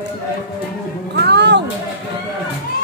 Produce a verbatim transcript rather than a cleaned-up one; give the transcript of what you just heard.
Kau.